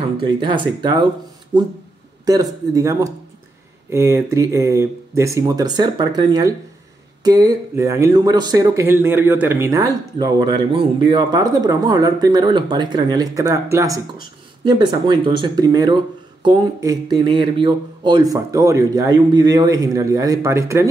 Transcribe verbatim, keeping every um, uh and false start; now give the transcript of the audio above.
Aunque ahorita es aceptado un, ter, digamos, eh, tri, eh, decimotercer par craneal que le dan el número cero, que es el nervio terminal. Lo abordaremos en un video aparte, pero vamos a hablar primero de los pares craneales clásicos. Y empezamos entonces primero con este nervio olfatorio. Ya hay un video de generalidades de pares craneales.